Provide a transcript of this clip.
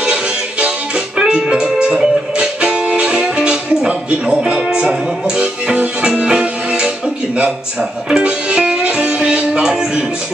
Getting out of town. Ooh, I'm getting on out of town. I'm getting out of town. I feel so.